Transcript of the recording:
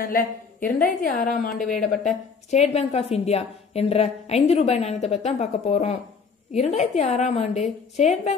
2006ஆம் ஆண்டு வெளியிடப்பட்ட state bank of India என்ற 5 ரூபாய் நாணயத்தை பற்றி தான் பார்க்க போகிறோம். 2006ஆம் ஆண்டு ஸ்டேட் பேங்க்.